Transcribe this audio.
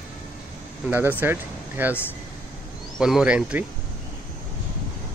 On the other side it has one more entry.